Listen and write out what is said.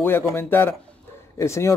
Voy a comentar, el señor.